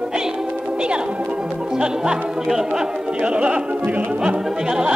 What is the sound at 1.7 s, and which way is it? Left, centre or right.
Speech, centre.